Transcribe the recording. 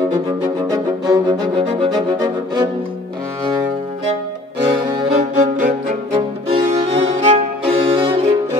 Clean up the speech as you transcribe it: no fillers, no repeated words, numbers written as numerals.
(no speech)